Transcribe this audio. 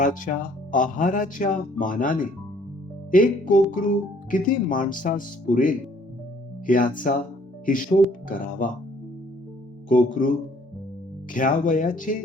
आहाराच्या मानाने एक कोकरू किती माणसास पुरेल ह्याचा हिशोब करावा. कोकरू घ्यावयाचे.